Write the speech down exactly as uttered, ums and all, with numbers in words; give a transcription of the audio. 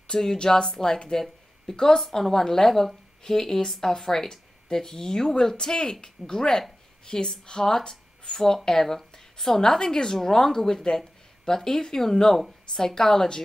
to you just like that, because on one level he is afraid that you will take, grab his heart forever. So nothing is wrong with that, but if you know psychology.